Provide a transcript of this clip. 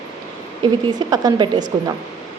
ఇవి తీసి పక్కన పెట్టేసుకుందాం.